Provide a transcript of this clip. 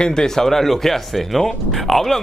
Gente sabrá lo que hace, ¿no? Hablando